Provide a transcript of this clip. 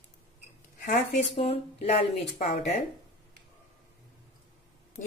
Half spoon लाल मिर्च powder.